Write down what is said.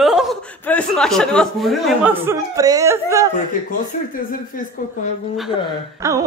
Pra eles não acharem nenhuma surpresa. Porque com certeza ele fez cocô em algum lugar.